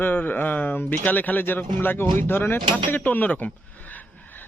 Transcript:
বিকালে খেলে যেরকম লাগে ওই ধরনের, তার থেকে একটু অন্যরকম।